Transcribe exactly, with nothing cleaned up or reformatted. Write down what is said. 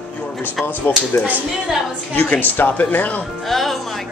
You are responsible for this. I knew that was coming. You can stop it now. Oh my.